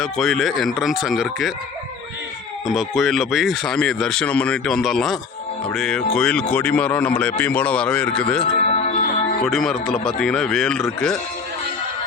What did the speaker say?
கோயில் என்ட்ரன்ஸ் அங்கே இருக்குது. நம்ம கோயிலில் போய் சாமியை தரிசனம் பண்ணிட்டு வந்துடலாம். அப்படியே கோயில் கொடிமரம் நம்மளை எப்பயும் போல் வரவே இருக்குது. கொடிமரத்தில் பார்த்தீங்கன்னா வேல் இருக்குது.